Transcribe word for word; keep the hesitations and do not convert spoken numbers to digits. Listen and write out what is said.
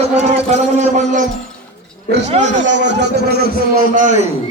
పెనమలూరు మండలం, కృష్ణా జిల్లా వారి జత ప్రదర్శనలో ఉన్నాయి.